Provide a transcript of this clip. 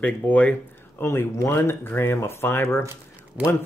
Big boy, only 1 gram of fiber, 1.